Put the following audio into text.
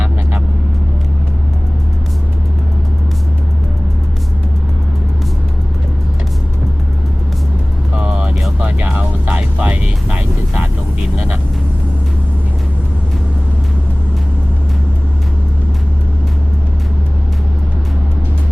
ำนะครับ ก็เดี๋ยวก็จะเอาสายไฟสายสื่อสารลงดินแล้วนะ